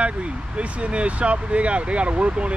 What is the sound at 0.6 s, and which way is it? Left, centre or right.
Speech, right.